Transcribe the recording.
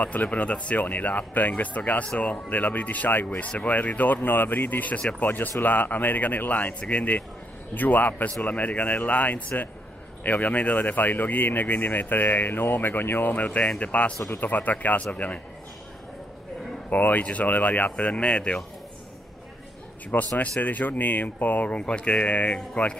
Fatto le prenotazioni, l'app in questo caso della British Airways, poi al ritorno la British si appoggia sulla American Airlines, quindi giù app sull'American Airlines e ovviamente dovete fare il login, quindi mettere il nome, cognome, utente, passo, tutto fatto a casa ovviamente. Poi ci sono le varie app del meteo. Ci possono essere dei giorni un po' con qualche